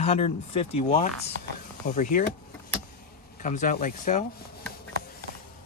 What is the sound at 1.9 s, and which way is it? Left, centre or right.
Speech, left.